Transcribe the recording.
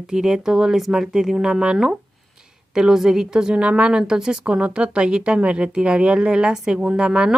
Retiré todo el esmalte de una mano, de los deditos de una mano. Entonces con otra toallita me retiraría el de la segunda mano.